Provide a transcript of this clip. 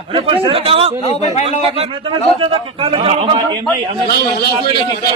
બતાવો. તમે શું કહેતા કે કાલે? એમ નહીં, અમે.